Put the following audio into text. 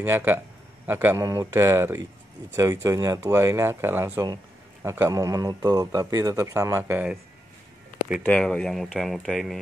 Ini agak memudar, hijau-hijaunya tua ini agak langsung agak mau menutup, tapi tetap sama guys. Beda kalau yang muda-muda ini.